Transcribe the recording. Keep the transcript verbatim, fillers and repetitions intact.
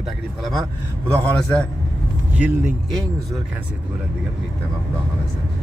Taklif qilaman. Xudo xolasa yilning eng zo'r konserti bo'ladi degan umiddaman, xudo xolasa.